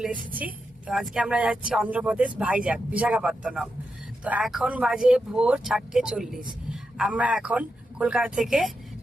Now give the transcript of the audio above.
এসেছি। তো আজকে আমরা যাচ্ছি অন্ধ্রপ্রদেশ ভাইজাগ, বিশাখাপত্তনম। তো এখন বাজে ভোর 4:40। আমরা এখন কলকাতা থেকে